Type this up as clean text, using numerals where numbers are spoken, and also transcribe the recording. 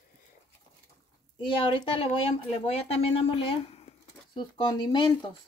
Y ahorita le voy a también a moler sus condimentos.